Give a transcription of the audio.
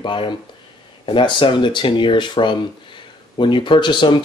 Buy them. And that's 7 to 10 years from when you purchase them.